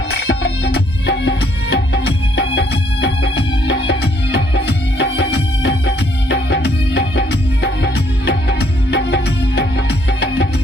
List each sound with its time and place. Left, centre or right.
0.1 s music: left